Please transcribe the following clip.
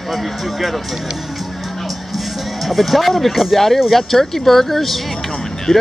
Might be too ghetto for him. I've been telling him to come down here. We got turkey burgers. He ain't coming down.